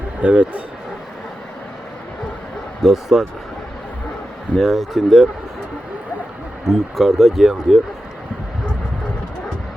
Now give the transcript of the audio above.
Evet. Dostlar, nihayetinde büyük kar da geldi.